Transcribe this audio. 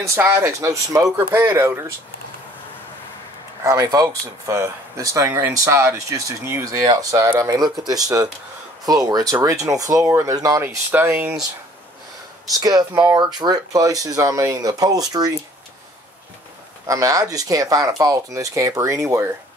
Inside has no smoke or pet odors. I mean, folks, if this thing inside is just as new as the outside. I mean, look at this floor. It's original floor, and there's not any stains, scuff marks, rip places. I mean, the upholstery. I mean, I just can't find a fault in this camper anywhere.